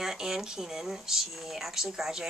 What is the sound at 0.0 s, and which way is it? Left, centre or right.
Speech, centre.